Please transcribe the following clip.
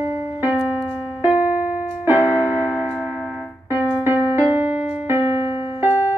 (no speech)